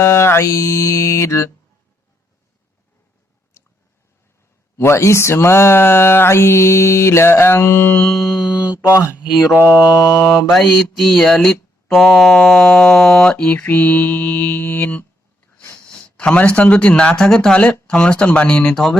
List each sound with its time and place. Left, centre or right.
0.0 s mantra: left
3.6 s a sound: left
4.8 s speech: left
8.0 s mantra: centre
8.4 s speech: right
8.7 s mantra: left
9.6 s mantra: right
10.5 s mantra: centre
11.3 s speech: centre
11.9 s mantra: centre
13.3 s mantra: centre
15.9 s a man's voice: centre